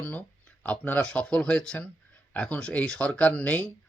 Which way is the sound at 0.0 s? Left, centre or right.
Left.